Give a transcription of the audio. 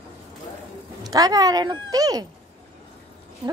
क्या खा रहे नुक्ति?